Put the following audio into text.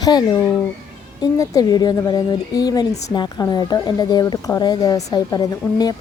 Hello, ഇന്നത്തെ video എന്ന് പറയുന്നത് ഒരു ഈവനിങ് സ്നാക്കാണ് കേട്ടോ. എന്റെ ദേവോട്ട് കുറേ ദിവസമായി പറയുന്നു ഉണ്ണിയപ്പം.